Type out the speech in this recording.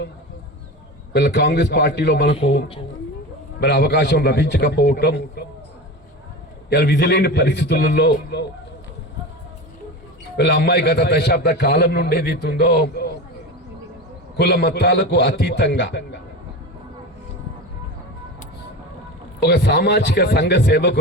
వీళ్ళ కాంగ్రెస్ పార్టీలో మనకు మరి అవకాశం లభించకపోవటం, ఇలా విధి లేని పరిస్థితులలో వీళ్ళ అమ్మాయి గత దశాబ్ద కాలం నుండి ఏదైతుందో కుల మతాలకు అతీతంగా ఒక సామాజిక సంఘ సేవకు.